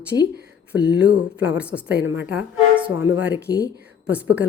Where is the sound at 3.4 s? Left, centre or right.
Right.